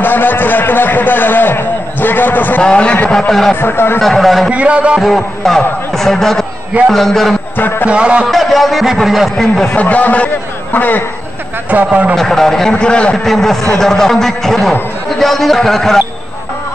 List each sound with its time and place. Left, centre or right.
0.0 s a sound: left
2.6 s a man's voice: centre
3.2 s a man's voice: centre
3.6 s speech: left
4.0 s a man's voice: centre
4.5 s speech: centre
5.0 s a man's voice: centre
7.5 s a man's voice: left
7.9 s speech: centre
8.3 s a man's voice: centre
9.8 s a man's voice: left
11.7 s a man's voice: centre
12.2 s a man's voice: centre